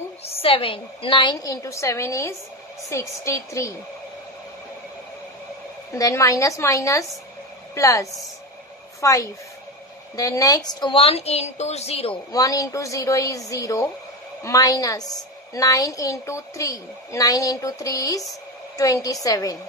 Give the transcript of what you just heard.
7. 9 into 7 is 63. Then minus minus plus 5. Then next 1 into 0. 1 into 0 is 0 minus 9 into 3. 9 into 3 is 27.